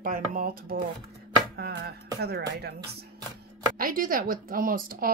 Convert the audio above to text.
Buy multiple other items. I do that with almost all.